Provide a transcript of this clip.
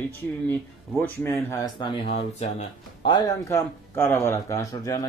Չի լինի ոչ միայն Հայաստանի հանրությանը, այլ անգամ կառավարական շրջանակներին։